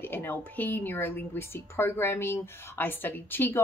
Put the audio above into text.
NLP, neuro-linguistic programming. I studied Qigong.